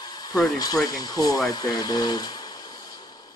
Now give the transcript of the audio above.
Pretty freaking cool right there, dude.